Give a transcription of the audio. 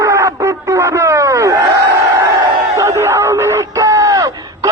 পুনরাবৃত্তি হবে। যদি আওয়ামী লীগকে।